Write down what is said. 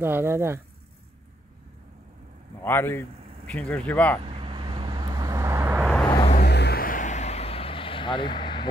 Da, da, da. Are 50 de vaci. Are.